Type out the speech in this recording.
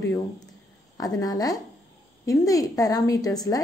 முடியும். அதனால் இந்த பேராமீட்டர்ஸில்.